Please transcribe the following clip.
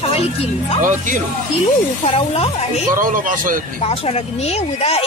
حوالي كيلو صح؟ آه كيلو. كيلو. وفراوله اهي. الفراوله ب 10 جنيه. ب 10 جنيه. وده.